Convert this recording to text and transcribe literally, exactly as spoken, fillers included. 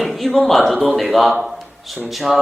이것마저도 내가 성취.